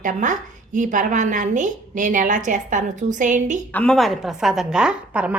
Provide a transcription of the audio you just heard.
అమ్మ, ఈ పరమాన్నాన్ని నేను ఎలా చేస్తానో చూసేయండి. అమ్మవారి ప్రసాదంగా.